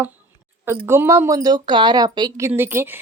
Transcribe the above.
గుమ్మం ముందు కారు ఆపి కిందికి.